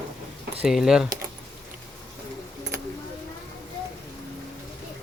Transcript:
Sealer.